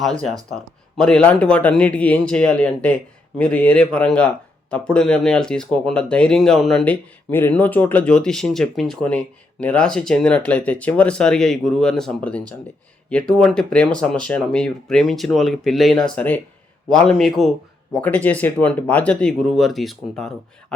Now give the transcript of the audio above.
చేస్తారు. మరి ఇలాంటి వాటన్నిటికీ ఏం చేయాలి అంటే మీరు ఏరే పరంగా తప్పుడు నిర్ణయాలు తీసుకోకుండా ధైర్యంగా ఉండండి. మీరు ఎన్నో చోట్ల జ్యోతిష్యం చెప్పించుకొని నిరాశ చెందినట్లయితే చివరిసారిగా ఈ గురువారిని సంప్రదించండి. ఎటువంటి ప్రేమ సమస్య అయినా, మీరు ప్రేమించిన వాళ్ళకి పెళ్ళైనా సరే వాళ్ళు మీకు ఒకటి చేసేటువంటి బాధ్యత ఈ గురువుగారు తీసుకుంటారు.